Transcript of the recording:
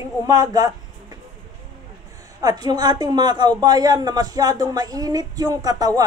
Umaga. At yung ating mga kaubayan na masyadong mainit yung katawan.